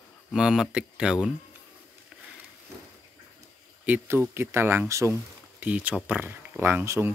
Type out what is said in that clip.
Memetik daun itu kita langsung dicoper, langsung